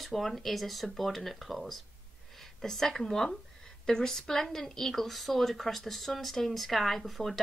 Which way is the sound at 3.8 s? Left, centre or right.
Left.